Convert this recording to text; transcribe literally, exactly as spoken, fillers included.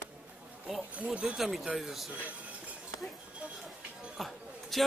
あ、もう出たみたいです。あ、